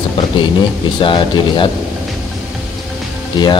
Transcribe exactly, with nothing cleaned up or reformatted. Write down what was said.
Seperti ini bisa dilihat, dia.